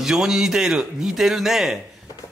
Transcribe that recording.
非常に似ている。似てるね。